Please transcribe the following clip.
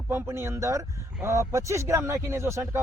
પંપની અંદર 25 ગ્રામ નાખીને જો છંટકાવ.